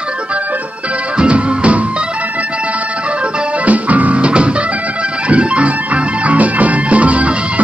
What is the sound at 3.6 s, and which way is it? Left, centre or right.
Music, right.